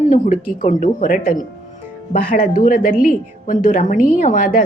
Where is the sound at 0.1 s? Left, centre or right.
Left.